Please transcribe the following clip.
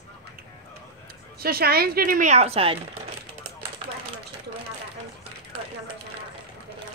So Cheyenne's gonna be outside. How much do we have at? What numbers are at the video?